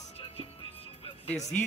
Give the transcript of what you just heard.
Desiste.